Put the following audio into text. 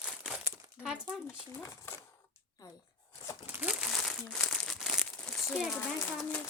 Kart var mı şimdi? Hayır. Yok mu? Yok. Bir dakika, ben tahmin.